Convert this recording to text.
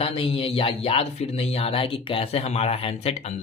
नहीं है या याद फिर नहीं आ रहा है कि कैसे हमारा हैंडसेट।